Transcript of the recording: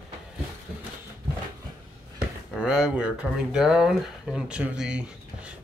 All right, we're coming down into the